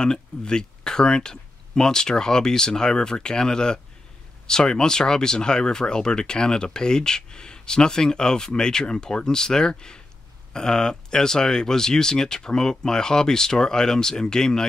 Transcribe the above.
On the current Monster Hobbies in High River, Canada, sorry, Monster Hobbies in High River, Alberta, Canada page. It's nothing of major importance there. As I was using it to promote my hobby store items and game night.